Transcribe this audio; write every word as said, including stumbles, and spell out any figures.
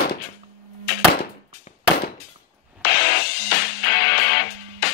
(no speech)